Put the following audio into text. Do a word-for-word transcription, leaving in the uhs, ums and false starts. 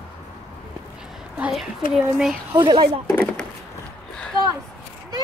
Right, video me. Hold it like that. Guys.